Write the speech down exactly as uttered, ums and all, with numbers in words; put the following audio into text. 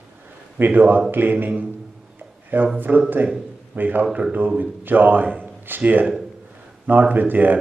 We do our cleaning, everything we have to do with joy, cheer, not with a